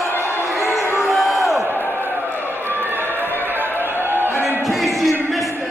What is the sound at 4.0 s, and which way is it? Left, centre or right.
Music, right.